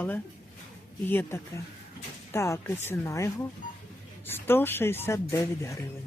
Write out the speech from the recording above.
Але є таке. Так, і ціна його 169 гривень.